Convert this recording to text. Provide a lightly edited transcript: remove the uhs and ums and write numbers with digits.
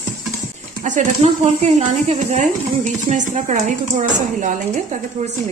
अच्छा, ढकना खोल के हिलाने के बजाय हम बीच में इस तरह कढ़ाई को थोड़ा सा हिला लेंगे ताकि थोड़ी सी।